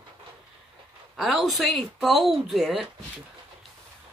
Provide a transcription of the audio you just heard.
I don't see any folds in it.